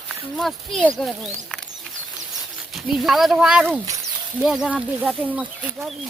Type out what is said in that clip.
મસ્તી એ કરો. બીજું આવે તો સારું, બે જણા ભેગા થઈને મસ્તી કરી.